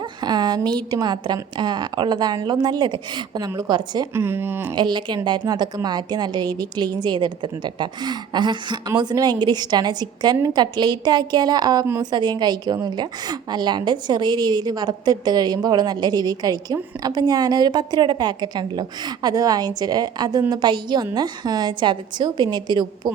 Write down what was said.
Meet മാത്രം ഉള്ളതാണല്ലോ നല്ലത്. അപ്പോൾ നമ്മൾ കുറച്ച് എല്ലൊക്കെ ഉണ്ടായിരുന്നു, അതൊക്കെ മാറ്റി നല്ല രീതിയിൽ ക്ലീൻ ചെയ്തെടുത്തിട്ടുണ്ട് കേട്ടോ. അമ്മൂസിന് ഭയങ്കര ഇഷ്ടമാണ് ചിക്കൻ കട്ട്ലേറ്റ് ആക്കിയാൽ ആ അമ്മൂസ് അധികം കഴിക്കുകയൊന്നുമില്ല. അല്ലാണ്ട് ചെറിയ രീതിയിൽ വറുത്തിട്ട് കഴിയുമ്പോൾ അവൾ നല്ല രീതിയിൽ കഴിക്കും. അപ്പം ഞാനൊരു 10 രൂപയുടെ പാക്കറ്റ് ഉണ്ടല്ലോ, അത് വാങ്ങിച്ചിട്ട് അതൊന്ന് പയ്യെ ഒന്ന് ചതച്ചു. പിന്നെ ഇത്തിരി ഉപ്പും.